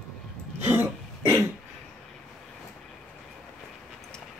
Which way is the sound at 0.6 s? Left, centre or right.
Right.